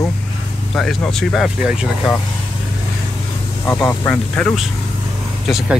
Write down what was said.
That is not too bad for the age of the car. Abarth branded pedals, just in case.